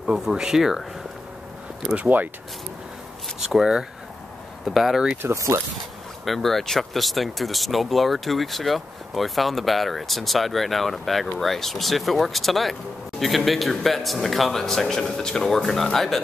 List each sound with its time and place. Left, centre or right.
0.0 s speech: centre
2.0 s speech: right
3.3 s speech: centre
5.2 s speech: right
6.2 s speech: centre